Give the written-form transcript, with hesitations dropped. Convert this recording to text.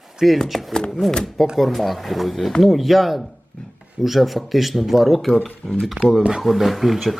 Пельчику, ну, по кормах, друзі. Ну, я вже фактично 2 роки, от відколи виходить пельчик.